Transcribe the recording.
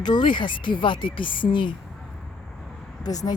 Лиха співати пісні. Без.